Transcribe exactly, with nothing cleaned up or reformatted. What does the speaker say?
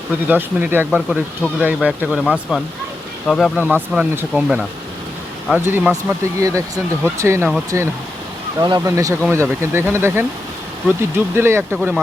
প্রতি দশ মিনিটে একবার করে ঠোকরাই বা একটা করে মাছ পান, তবে আপনার মাছ মারার নেশা কমবে না। আর যদি মাছ মারতে গিয়ে দেখছেন যে হচ্ছেই না হচ্ছেই না, তাহলে আপনার নেশা কমে যাবে। কিন্তু এখানে দেখেন প্রতি ডুব দিলেই একটা করে মাছ।